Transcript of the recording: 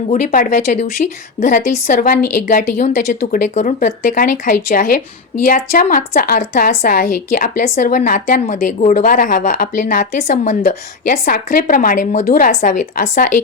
गुढीपाडव्याच्या दिवशी घरातील सर्वांनी एक गाठी घेऊन त्याचे तुकडे करून प्रत्येकाने खायचे आहे. याच्या मागचा अर्थ असा आहे की आपल्या सर्व नात्यांमध्ये गोडवा राहावा, आपले नातेसंबंध या साखरेप्रमाणे मधुर असावेत, असा एक.